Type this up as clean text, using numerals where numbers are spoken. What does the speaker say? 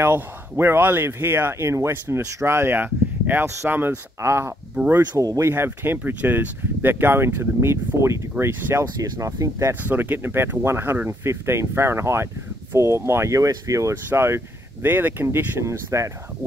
Now, where I live here in Western Australia, our summers are brutal. We have temperatures that go into the mid 40 degrees Celsius, and I think that's sort of getting about to 115 Fahrenheit for my US viewers. So they're the conditions that